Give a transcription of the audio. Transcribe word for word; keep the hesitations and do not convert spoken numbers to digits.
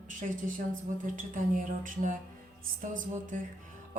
sześćdziesiąt złotych, czytanie roczne sto złotych.